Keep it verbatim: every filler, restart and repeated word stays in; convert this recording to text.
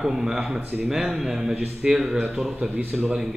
معكم أحمد سليمان، ماجستير طرق تدريس اللغة الإنجليزية.